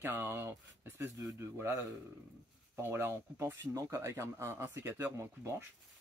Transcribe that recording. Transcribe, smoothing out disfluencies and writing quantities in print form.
Un espèce de voilà, enfin, voilà, en coupant finement avec un sécateur ou un coupe-branche.